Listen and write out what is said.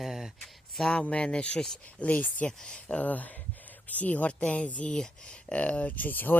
Це в мене щось листя, всі гортензії щось.